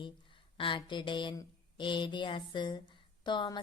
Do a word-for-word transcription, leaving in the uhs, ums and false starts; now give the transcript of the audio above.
ആട്ടിടയൻ Elias, Thomas.